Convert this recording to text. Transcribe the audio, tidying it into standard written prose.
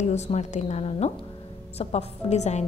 Use ಮಾಡ್ತೀನಿ ನಾನು. So puff design.